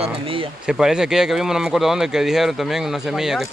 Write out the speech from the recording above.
Semilla. Se parece a aquella que vimos, no me acuerdo dónde, que dijeron también una semilla que